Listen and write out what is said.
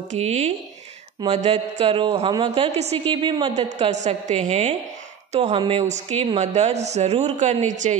की मदद करो। हम अगर किसी की भी मदद कर सकते हैं तो हमें उसकी मदद ज़रूर करनी चाहिए।